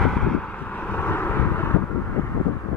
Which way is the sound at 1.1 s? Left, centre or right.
Left.